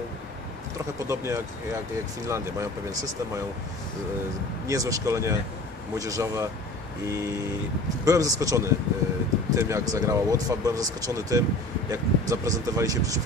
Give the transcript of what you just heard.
Trochę podobnie jak Finlandia. Mają pewien system, mają niezłe szkolenie młodzieżowe i byłem zaskoczony tym, jak zagrała Łotwa, byłem zaskoczony tym, jak zaprezentowali się przeciwko